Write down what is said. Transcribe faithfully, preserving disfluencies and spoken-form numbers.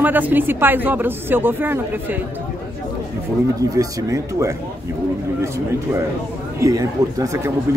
Uma das principais obras do seu governo, prefeito? Em volume de investimento é. Em volume de investimento é. E a importância que a mobilidade.